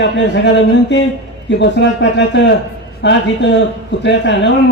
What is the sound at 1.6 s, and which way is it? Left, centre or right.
A man's voice, left.